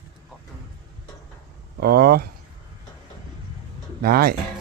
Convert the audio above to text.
อ๋อ ได้